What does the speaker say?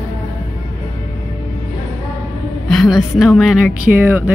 The snowmen are cute.